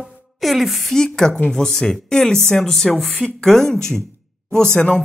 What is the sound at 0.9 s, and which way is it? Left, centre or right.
Speech, centre.